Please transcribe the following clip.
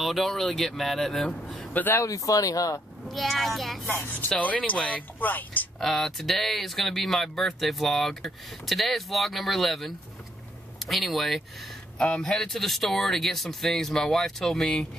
Don't really get mad at them. But that would be funny, huh? Yeah, I guess. So anyway, right. Today is going to be my birthday vlog. Today is vlog number 11. Anyway, I'm headed to the store to get some things. My wife told me.